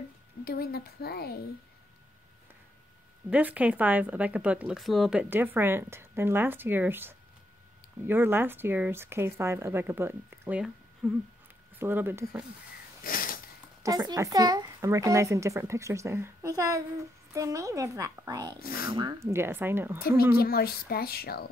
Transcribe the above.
Doing the play. This K5 Abeka book looks a little bit different than last year's. Your last year's K5 Abeka book, Leah. It's a little bit different. I'm recognizing different pictures there. Because they made it that way, Mama. Yes, I know. To make it more special.